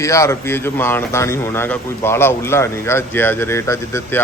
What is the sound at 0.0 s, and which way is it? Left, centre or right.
A man's voice, centre.